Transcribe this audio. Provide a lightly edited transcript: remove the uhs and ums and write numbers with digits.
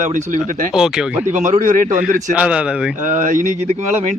அப்படின்னு சொல்லி விட்டுட்டேன். Okay okay but இப்போ மறுபடியும் ரேட் வந்துருச்சு. அதான் அதான். இன்னைக்கு இதுக்கு மேல.